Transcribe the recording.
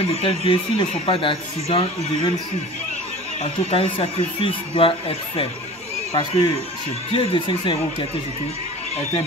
De tel billet, s'ils ne font pas d'accident, ils deviennent fous. En tout cas, un sacrifice doit être fait. Parce que ce billet de 500 euros qui a été jeté est un